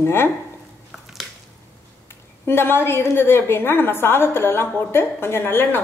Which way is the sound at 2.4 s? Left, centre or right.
Left.